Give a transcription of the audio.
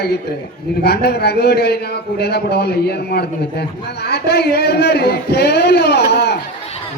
ಆಗಿತ್ರಿ. ನಿನ್ ಗಂಡಗ ರಗಡ್ ಹೇಳಿ ನಾವ ಕುಡಿಯೋದ ಬಿಡವಲ್ಲ, ಏನ್ ಮಾಡ್ತೀನಿ ಮತ್ತೆ? ನಾನು ಆಟ ಹೇಳ್ರಿ, ಕೇಳವ.